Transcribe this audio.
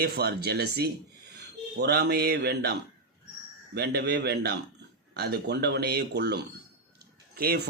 For jealousy. பொறாமையே வேண்டாம், வேண்டவே வேண்டாம், அது கொண்டவனையே கொல்லும். கே.